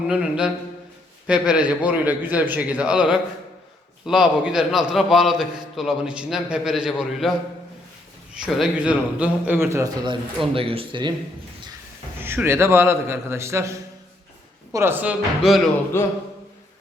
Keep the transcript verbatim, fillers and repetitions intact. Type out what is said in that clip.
Önünden P P R C boruyla güzel bir şekilde alarak lavabo giderin altına bağladık. Dolabın içinden P P R C boruyla. Şöyle güzel oldu. Öbür tarafta da onu da göstereyim. Şuraya da bağladık arkadaşlar. Burası böyle oldu.